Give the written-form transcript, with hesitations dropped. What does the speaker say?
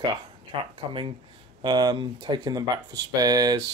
Chap coming, taking them back for spares.